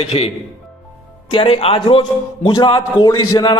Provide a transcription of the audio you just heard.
છે. ત્યારે આજરોજ ગુજરાત કોળી સેનાના